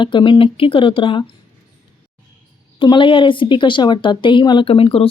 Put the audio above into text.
Comment नक्की करत राहा. तुम्हाला या रेसिपी कशा वाटतात तेही मला कमेंट करून.